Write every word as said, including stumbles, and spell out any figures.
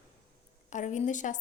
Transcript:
Arvind Shastri.